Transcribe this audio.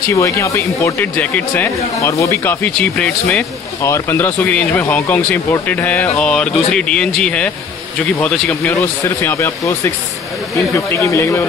अच्छी वो है कि यहाँ पे इंपोर्टेड जैकेट्स हैं और वो भी काफ़ी चीप रेट्स में, और 1500 की रेंज में हांगकांग से इंपोर्टेड है। और दूसरी DNG है जो कि बहुत अच्छी कंपनी है और वो सिर्फ यहाँ पे आपको 1650 की मिलेगी। मैं।